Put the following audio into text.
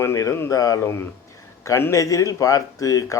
இருந்தாலும் கண்ணெதிரில் பார்த்து.